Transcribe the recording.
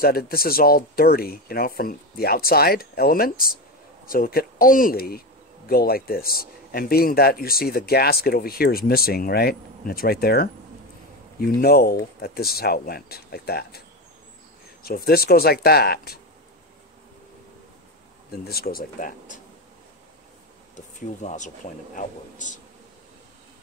That this is all dirty, you know, from the outside elements. So it could only go like this. And being that you see the gasket over here is missing, right? And it's right there. You know that this is how it went, like that. So if this goes like that, then this goes like that. The fuel nozzle pointed outwards.